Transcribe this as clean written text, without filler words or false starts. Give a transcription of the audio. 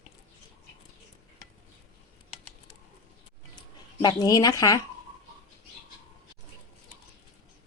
แบบนี้นะคะ